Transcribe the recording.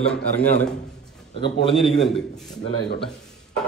ഇറങ്ങാണ്, ഒക്കെ പൊളിഞ്ഞിരിക്കുന്നുണ്ട്. എന്തായാലും ആയിക്കോട്ടെ.